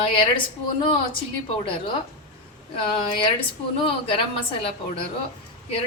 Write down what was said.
2 spoon chilli powder, 2 spoon garam masala powder.